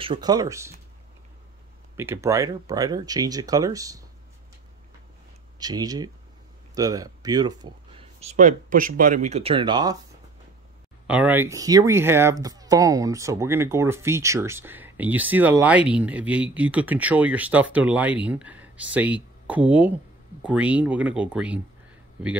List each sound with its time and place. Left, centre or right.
0.0 s speech: centre
2.0 s speech: centre
5.6 s speech: centre
11.1 s speech: centre